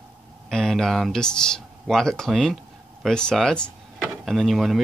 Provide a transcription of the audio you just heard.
And just wipe it clean, both sides, and then you want to move.